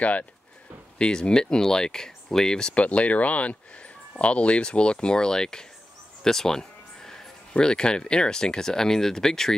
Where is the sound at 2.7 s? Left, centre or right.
Left.